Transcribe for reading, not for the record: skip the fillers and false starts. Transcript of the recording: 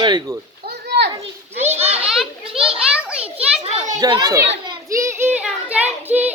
Very good. Gentle. Gentle. G E N T.